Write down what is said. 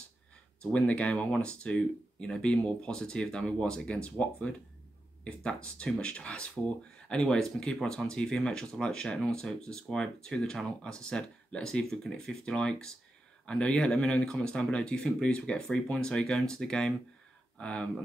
To win the game. I want us to, you know, be more positive than we was against Watford, if that's too much to ask for. Anyway, it's been Keeper on TV. Make sure to like, share, and also subscribe to the channel. As I said, let's see if we can hit 50 likes. And yeah, let me know in the comments down below, do you think Blues will get 3 points? Are you going to the game?